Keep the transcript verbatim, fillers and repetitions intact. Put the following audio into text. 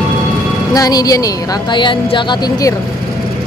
Nah, ini dia nih, rangkaian Jaka Tingkir.